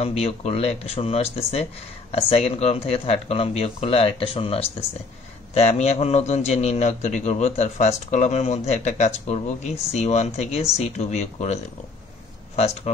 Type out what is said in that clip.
বিয়োগ করলে একটা শূন্য আসতেছে, আর সেকেন্ড কলাম থেকে থার্ড কলাম বিয়োগ করলে আরেকটা শূন্য আসতেছে। তাই আমি এখন নতুন যে নির্ণায়ক তৈরি করব তার ফার্স্ট কলামের মধ্যে একটা কাজ করব কি, C1 থেকে C2 বিয়োগ করে দেব। ফার্স্ট।